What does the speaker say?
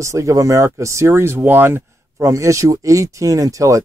League of America Series 1 from issue 18 until it